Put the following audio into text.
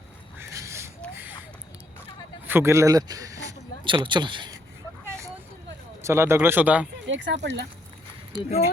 फुगेलेलं. चलो चलो चला, दगड शोधा. एक सापडला.